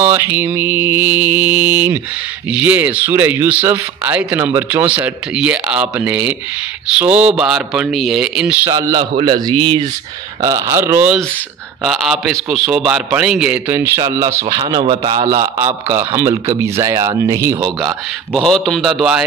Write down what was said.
राहिमीन। ये सूरह यूसुफ आयत नंबर 64, ये आपने 100 बार पढ़नी है इंशाअल्लाहुल अज़ीज़। हर रोज़ आप इसको 100 बार पढ़ेंगे तो इंशाअल्लाह सुब्हानहू व तआला आपका हमल कभी ज़ाया नहीं होगा। बहुत उम्दा दुआ है।